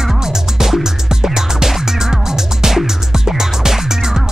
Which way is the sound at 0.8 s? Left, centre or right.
Centre.